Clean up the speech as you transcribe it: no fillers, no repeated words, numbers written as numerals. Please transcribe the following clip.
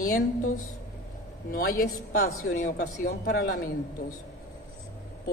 No hay espacio ni ocasión para lamentos.